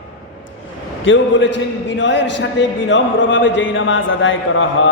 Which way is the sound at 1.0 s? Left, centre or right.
Left.